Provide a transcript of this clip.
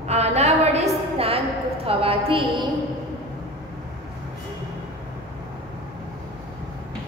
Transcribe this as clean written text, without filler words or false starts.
આના વડે સ્નાન થવાથી.